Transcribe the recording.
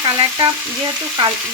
কালারটা যেহেতু।